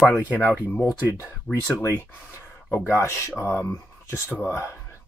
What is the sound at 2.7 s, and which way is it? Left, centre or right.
Speech, left.